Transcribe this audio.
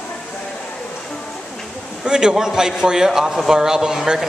We're going to do a hornpipe for you off of our album American.